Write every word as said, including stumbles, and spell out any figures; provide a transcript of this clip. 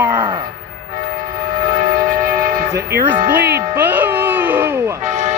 The ears bleed. Boo!